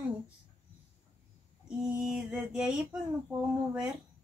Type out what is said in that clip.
Años. Y desde ahí pues no puedo mover.